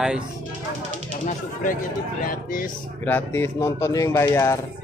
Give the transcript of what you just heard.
Guys. Karena subrek itu gratis. Gratis, nontonnya yang bayar.